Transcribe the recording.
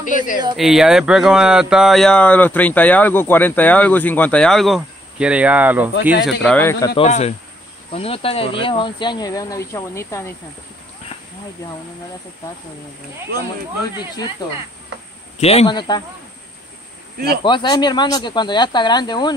Y ya después cuando está ya a los 30 y algo, 40 y algo, 50 y algo, quiere llegar a los 15 otra vez, 14. Cuando uno está de 10 o 11 años y ve a una bicha bonita, dice, ay, Dios, a uno no le hace caso, está muy, muy bichito. ¿Quién? Cuando está. La cosa es, mi hermano, que cuando ya está grande uno.